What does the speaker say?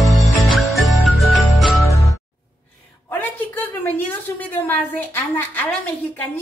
Hola chicos, bienvenidos a un video más de Ana a la Mexicanita.